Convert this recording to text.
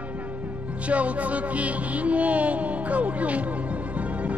叫自己以我高用。